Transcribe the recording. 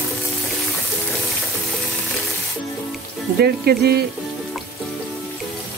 1.5 KG.